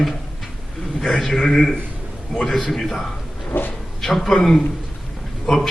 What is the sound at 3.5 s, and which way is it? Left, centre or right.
Speech, left.